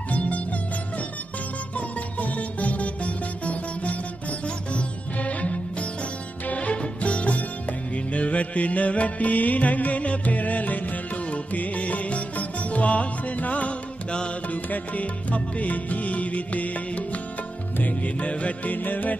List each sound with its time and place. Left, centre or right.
0.1 s music: left
1.8 s music: left
18.8 s music: left